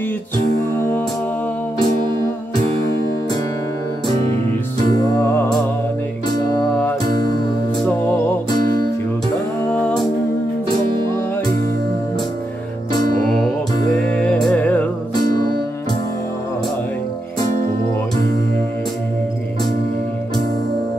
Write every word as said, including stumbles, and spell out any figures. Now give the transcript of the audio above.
Chuan Isua nei ka du zok thil dang zong ai khawvel zong ai poi.